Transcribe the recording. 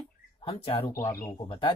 हम चारों को आप लोगों को बता।